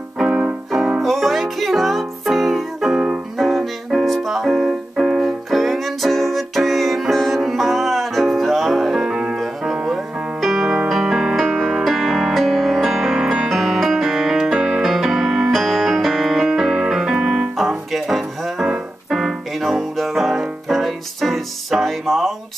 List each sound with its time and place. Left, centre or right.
0.3 s music: right
1.0 s music: centre
4.6 s keyboard: centre
5.5 s music: centre
17.6 s music: centre
18.7 s keyboard: centre